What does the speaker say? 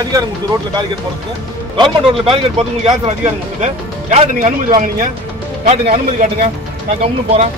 அதிகாரம் கொடுத்து ரோட்ல பேரிகேட் போறதுக்கு? கவர்மெண்ட் ரோட்ல பேரிகேட் போறதுக்கு உங்களுக்கு யார் சார் அதிகாரம் கொடுத்தது? யார்கிட்ட நீங்க அனுமதி வாங்குனீங்க? காட்டுங்க, அனுமதி காட்டுங்க. நான் கம்முன்னு போறேன்.